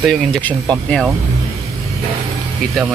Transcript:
Ito yung injection pump niya, oh. Kita mo.